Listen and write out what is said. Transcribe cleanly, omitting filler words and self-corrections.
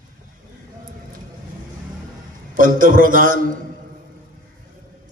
पंतप्रधान.